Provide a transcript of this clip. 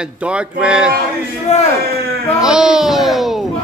And dark red. Oh!